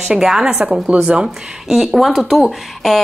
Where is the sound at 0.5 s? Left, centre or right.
Right.